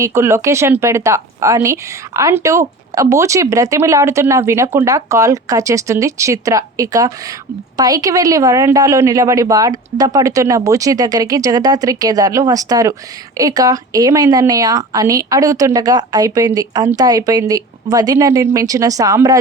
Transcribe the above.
నీకు లొకేషన్ పెడతా అని అంటూ బూచి బ్రతిమిలాడుతున్నా వినకుండా కాల్ కచేస్తుంది చిత్ర. ఇక పైకి వెళ్ళి వరండాలో నిలబడి బాధపడుతున్న బూచి దగ్గరికి జగదాత్రి కేదార్లు వస్తారు. ఇక ఏమైందన్నయ్య అని అడుగుతుండగా అయిపోయింది, అంతా అయిపోయింది. వదిన నిర్మించిన సామ్రాజ్యం.